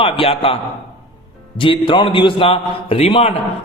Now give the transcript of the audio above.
આવ્યા હતા, જે 3 દિવસના રિમાન્ડ.